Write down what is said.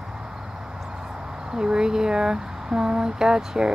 They were here when we got here.